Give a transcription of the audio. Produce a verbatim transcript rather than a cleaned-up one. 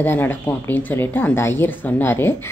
தான் நடக்கும் அப்படின்னு சொல்லிட்டு அந்த ஐயர் சொன்னார்.